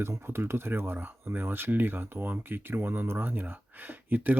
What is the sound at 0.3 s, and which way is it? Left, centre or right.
Speech, right.